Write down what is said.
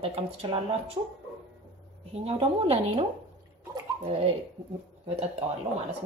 መጠቀም ትችላላችሁ። ይሄኛው ደግሞ ለእኔ ነው፣ እጠጣዋለሁ ማለት ነው።